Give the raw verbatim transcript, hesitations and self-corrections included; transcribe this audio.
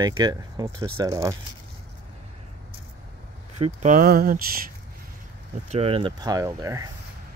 Make it. We'll twist that off. Fruit punch. We'll throw it in the pile there.